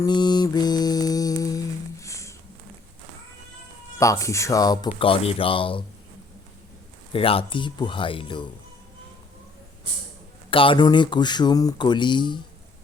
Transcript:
পাখি সব করে রব, রাতি পোহাইল। কাননে কুসুম কলি।